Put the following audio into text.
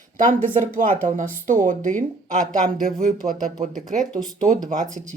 Там, де зарплата у нас 101, а там, де виплата по декрету, 120.